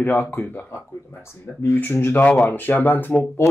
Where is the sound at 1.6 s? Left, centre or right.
Left.